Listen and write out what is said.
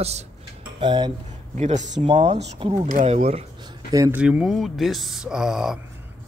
And get a small screwdriver and remove this.